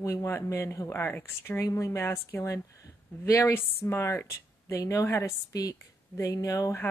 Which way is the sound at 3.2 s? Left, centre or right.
Left.